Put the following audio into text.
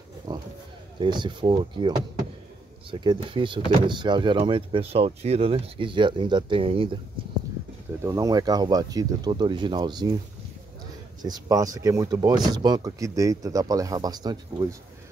Ó, tem esse forro aqui, ó. Isso aqui é difícil ter nesse carro, geralmente o pessoal tira, né? Isso aqui já ainda tem ainda. Entendeu? Não é carro batido, é todo originalzinho. Esse espaço aqui é muito bom. Esses bancos aqui deita, dá pra levar bastante coisa.